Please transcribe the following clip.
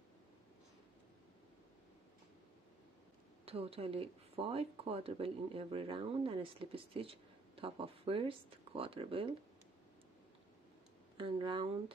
Totally 5 quadruple in every round and a slip stitch top of first quadruple, and round.